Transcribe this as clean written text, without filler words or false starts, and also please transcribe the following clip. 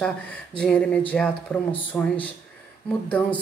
Dinheiro imediato, promoções, mudança.